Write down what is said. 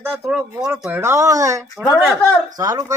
થોડો ગોળ ભેડાવો છે. ચાલુ.